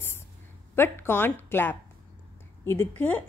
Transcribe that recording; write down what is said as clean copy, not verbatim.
But can't clap. இதுக்கு.